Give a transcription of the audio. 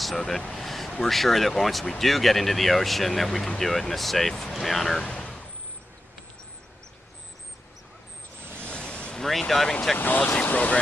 So that we're sure that once we do get into the ocean that we can do it in a safe manner. The Marine Diving Technology Program